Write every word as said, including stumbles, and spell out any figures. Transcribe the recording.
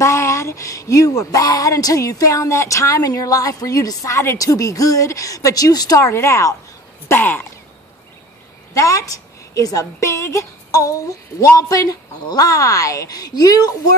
Bad. You were bad until you found that time in your life where you decided to be good, but you started out bad. That is a big old whomping lie. You were